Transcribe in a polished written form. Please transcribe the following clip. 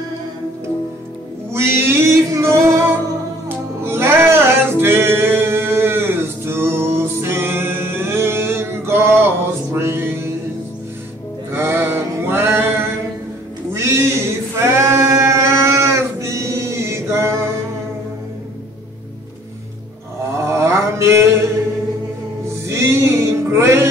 We've no less days to sing God's praise than when we first begun. Amazing grace.